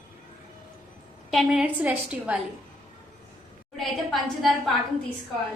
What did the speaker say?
10 minutes rest ఇవ్వాలి. ఇప్పుడైతే పంచదార పాకం తీసుకోవాలి.